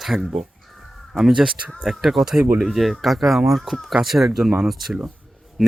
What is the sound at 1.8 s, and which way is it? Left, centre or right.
Speech, centre.